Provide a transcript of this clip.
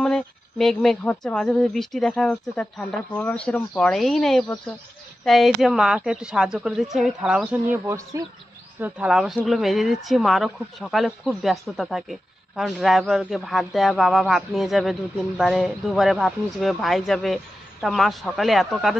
মানে মেঘ মেঘ হচ্ছে, মাঝে মাঝে বৃষ্টি দেখা যাচ্ছে, তার ঠান্ডার প্রভাব সেরকম পড়েই না এবছর। তাই এই যে মাকে একটু সাহায্য করে দিচ্ছি, আমি থালা বাসন নিয়ে বসছি, তো থালা বাসনগুলো মেজে দিচ্ছি। মারও খুব সকালে খুব ব্যস্ততা থাকে, কারণ ড্রাইভারকে ভাত দেয়া, বাবা ভাত নিয়ে যাবে দু তিনবারে, দুবারে ভাত নিয়ে যাবে, ভাই যাবে। তা মা সকালে এত কাজের।